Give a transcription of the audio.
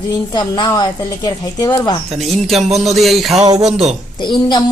যদি ইনকাম না হয় তাহলে কি আর খাইতে পারবা? তাহলে ইনকাম বন্ধ দিয়ে এই খাওয়াও বন্ধ। তো ইনকাম।